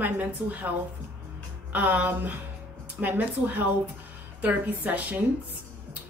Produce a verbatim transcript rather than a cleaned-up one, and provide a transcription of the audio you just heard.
My mental health, um, my mental health therapy sessions.